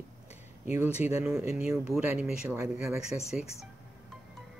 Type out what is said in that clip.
You will see the new boot animation like the Galaxy S6.